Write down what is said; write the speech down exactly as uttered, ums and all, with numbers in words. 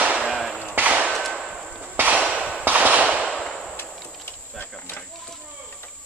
Yeah, I know. Back up, Meg.